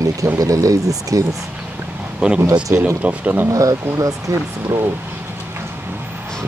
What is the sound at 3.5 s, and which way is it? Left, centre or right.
Speech, right.